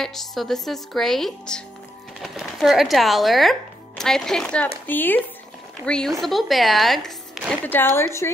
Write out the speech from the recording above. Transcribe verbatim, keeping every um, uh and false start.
So this is great for a dollar. I picked up these reusable bags at the Dollar Tree.